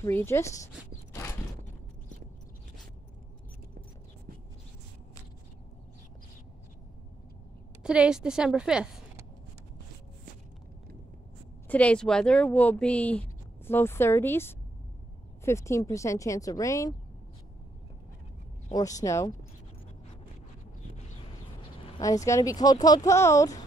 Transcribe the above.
Regis. Today's December 5th. Today's weather will be low 30s, 15% chance of rain or snow. It's going to be cold, cold, cold.